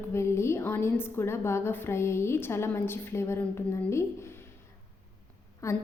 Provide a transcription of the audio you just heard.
వెళ్ళి ఆనియన్స్ కూడా బాగా ఫ్రై అయ్యి చాలా మంచి ఫ్లేవర్ ఉంటుందండి.